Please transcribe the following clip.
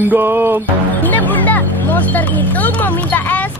Bunda, bunda, monster itu mau minta es.